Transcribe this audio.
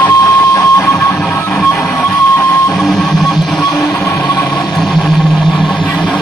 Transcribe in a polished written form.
(no speech)